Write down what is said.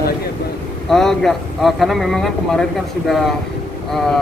Enggak, karena memang kan kemarin kan sudah.